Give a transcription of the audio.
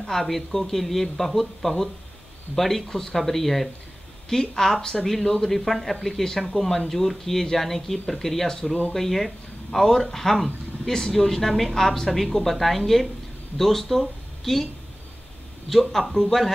आवेदकों के लिए बहुत बहुत बड़ी खुशखबरी है कि आप सभी लोग रिफंड एप्लीकेशन को मंजूर किए जाने की प्रक्रिया शुरू हो गई है और हम इस योजना में आप सभी को बताएंगे दोस्तों कि जो अप्रूवल है।